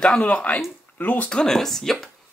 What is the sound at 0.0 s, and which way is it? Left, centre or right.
Speech, centre.